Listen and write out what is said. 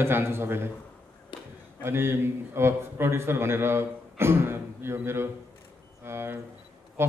चाहन्छु सबैलाई। अनि अब प्रड्युसर भनेर यो मेरो।